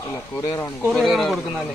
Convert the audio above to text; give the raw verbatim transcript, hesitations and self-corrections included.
കൊറിയറാണ്. കൊറിയറാണ് കൊടുക്കുന്നത് അല്ലേ?